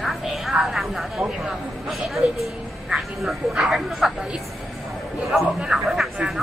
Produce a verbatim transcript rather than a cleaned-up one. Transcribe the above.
Nó sẽ làm lợi cho việc là nó sẽ nó đi đi lại nhiều lần khu này rất rất là kỹ, nhưng có một cái lỗi rằng là nó.